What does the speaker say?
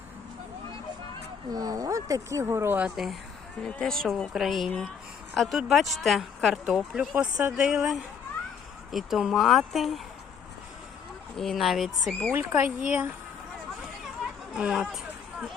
Ну, от такі городи. Не те, що в Україні. А тут, бачите, картоплю посадили, і томати, і навіть цибулька є. От.